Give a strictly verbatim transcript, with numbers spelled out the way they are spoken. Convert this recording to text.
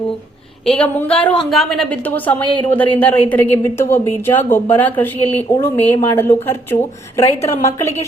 ಈಗ ಮುಂಗಾರು ಹಂಗಾಮಿನ ಬಿತ್ತುವ ಸಮಯ ಇರುವುದರಿಂದ ರೈತರಿಗೆ ಬಿತ್ತುವ ಬೀಜ, ಗೊಬ್ಬರ, ಕೃಷಿಯಲ್ಲಿ ಉಳುಮೆ ಮಾಡಲು ಖರ್ಚು, ರೈತರ ಮಕ್ಕಳಿಗೆ.